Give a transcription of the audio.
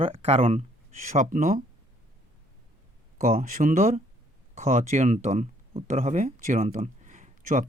কারণ স্বপ্ন ক সুন্দর, খ চিরন্তন। উত্তর হবে চিরন্তন। 74।